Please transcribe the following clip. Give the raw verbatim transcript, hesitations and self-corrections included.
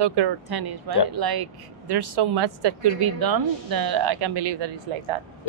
Soccer or tennis, right? Yeah. Like there's so much that could be done that I can't believe that it's like that.